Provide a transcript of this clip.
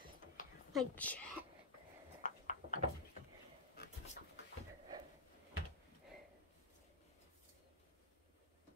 My check.